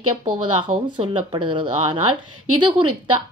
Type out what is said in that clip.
போவதாகவும் சொல்லப்படுகிறது. ஆனால் இது குறித்த